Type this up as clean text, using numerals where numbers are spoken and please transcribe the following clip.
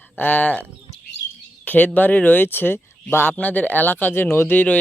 ক্ষেত বাড়ি রয়েছে বা আপনাদের এলাকা যে নদী রয়েছে।